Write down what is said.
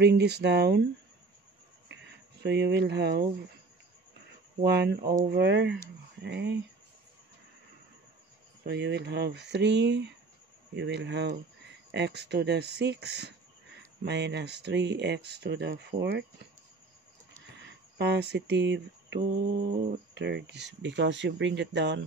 Bring this down. So you will have 1 over, okay, so you will have 3, you will have x to the 6 minus 3x to the 4th positive 2 thirds, because you bring it down.